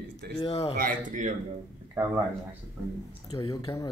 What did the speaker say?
Test. Yeah. Try three of them. The camera is actually pretty nice. Yo, your camera.